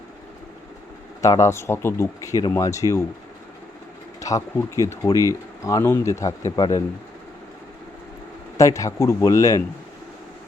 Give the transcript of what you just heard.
তারা শত দুঃখের মাঝেও ঠাকুরকে ধরে আনন্দে থাকতে পারেন। তাই ঠাকুর বললেন।